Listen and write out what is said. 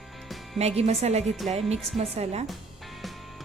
Maggi मसाला घेतला आहे, mix मसाला.